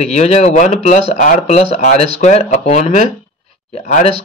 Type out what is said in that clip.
देखिए हो जाएगा 1 plus r plus r square upon में आर।